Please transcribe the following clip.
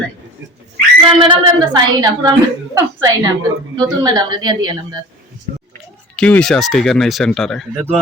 পুরান ম্যাডাম আমরা চাই না, পুরান চাই না আমরা, নতুন ম্যাডাম দিয়ে দিয়ে আমরা। কি হয়েছে আজকে এখানে এই সেন্টারে?